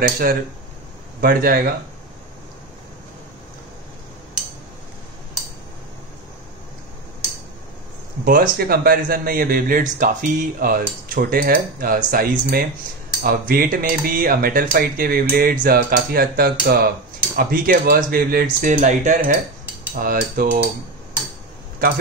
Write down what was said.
Pressure बढ़ जाएगा। Burst के कंपैरिजन में ये बेब्लेड्स काफ़ी छोटे हैं साइज़ में, वेट में भी मेटल फाइट के बेब्लेड्स काफ़ी हद तक अभी के बर्स्ट बेब्लेड्स से लाइटर है, तो काफ़ी।